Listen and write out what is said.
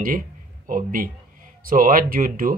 Or B. So what do you do?